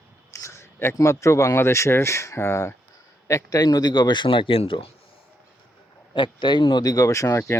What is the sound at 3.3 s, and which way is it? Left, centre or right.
Speech, left.